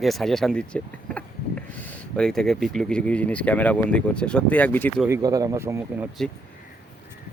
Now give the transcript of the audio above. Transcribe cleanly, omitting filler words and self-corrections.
Suggestion দিচ্ছে, ওদিক থেকে পিকলু কিছু কিছু জিনিস ক্যামেরা বন্দি করছে। সত্যি এক বিচিত্র অভিজ্ঞতার আমরা সম্মুখীন হচ্ছি।